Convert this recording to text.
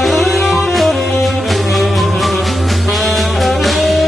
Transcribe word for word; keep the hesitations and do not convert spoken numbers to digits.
(no speech)